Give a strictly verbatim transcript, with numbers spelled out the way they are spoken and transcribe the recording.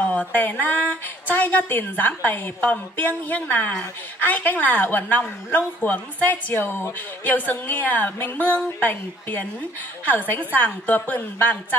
Tè na trai nhó tiền dáng bày pòm piêng hiêng nà ai cánh là uẩn nòng lâu khuống xe chiều yêu sừng nghĩa mình mương bành biến hở sánh sàng tua pừn bàn.